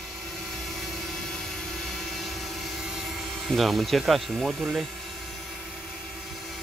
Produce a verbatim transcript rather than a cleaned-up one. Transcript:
Da, am încercat și modurile.